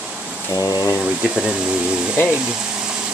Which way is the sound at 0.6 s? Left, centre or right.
Left.